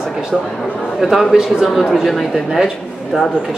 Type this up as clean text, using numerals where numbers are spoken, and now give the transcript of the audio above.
Essa questão. Eu estava pesquisando outro dia na internet, dado a questão.